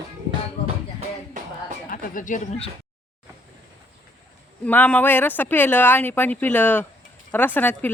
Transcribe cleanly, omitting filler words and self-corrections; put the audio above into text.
आता तर जर्मन. मामा वय रस्सा पेलं आणि पाणी पिलं, रस्सा नाहीत पिलं.